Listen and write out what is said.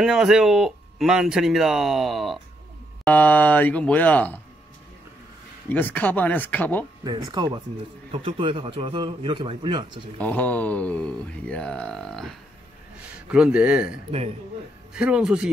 안녕하세요, 만천입니다. 아, 이거 뭐야? 이거 스카버 아니야, 스카버? 네, 스카우 맞습니다. 덕적도에서 가져와서 이렇게 많이 불려놨죠, 저희가. 어허, 야. 그런데 네. 새로운 소식이.